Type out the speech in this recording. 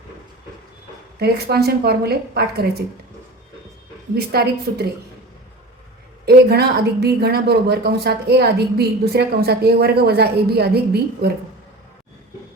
तर एक्सपान्शन फॉर्म्युले पाठ करायचे. विस्तारित सूत्रे: ए घन अधिक बी घन बरोबर कंसात ए अधिक बी दुसऱ्या कंसात ए वर्ग वजा ए बी अधिक बी वर्ग.